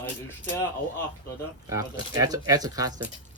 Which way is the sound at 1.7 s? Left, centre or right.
Centre.